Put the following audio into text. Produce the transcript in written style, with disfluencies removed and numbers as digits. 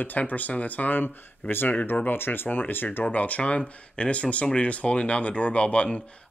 10% of the time, if it's not your doorbell transformer, it's your doorbell chime, and it's from somebody just holding down the doorbell button.